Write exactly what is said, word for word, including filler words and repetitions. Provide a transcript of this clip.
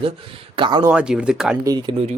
കാണുക, ജീവിതത്തിൽ കണ്ടിരിക്കേണ്ട ഒരു.